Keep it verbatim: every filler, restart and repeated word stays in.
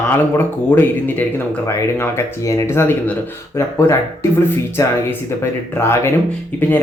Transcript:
ആളും കൂടെ കൂടെ ഇരുന്നിട്ടായിരിക്കും നമുക്ക് റൈഡുകളൊക്കെ ചെയ്യാനായിട്ട് സാധിക്കുന്നത്. ഒരു അപ്പോൾ ഒരു അടിപൊളി ഫീച്ചറാണ് ഗൈസ് ഇതിപ്പോൾ. ഒരു ഡ്രാഗനും ഇപ്പം ഞാൻ.